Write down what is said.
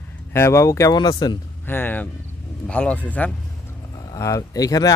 হ্যাঁ বাবু, কেমন আছেন? হ্যাঁ, ভালো আছি স্যার। আর এখানে।